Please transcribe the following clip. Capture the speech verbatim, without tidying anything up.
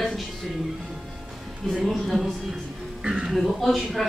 Все время тут. И за ним уже давно следит. Мы его очень хорошо.